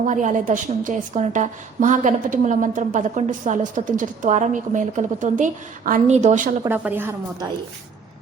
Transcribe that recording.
అమ్మవారి ఆలయ దర్శనం చేసుకొనుట, మహాగణపతి మూల మంత్రం 11 సార్లు స్తుతించడం ద్వారా మీకు మేలు కలుగుతుంది. అన్ని దోషాలు కూడా పరిహారం అవుతాయి.